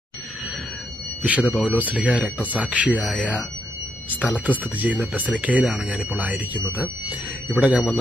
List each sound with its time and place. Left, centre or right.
1.2 s speech: right